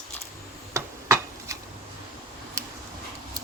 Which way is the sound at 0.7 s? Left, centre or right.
Centre.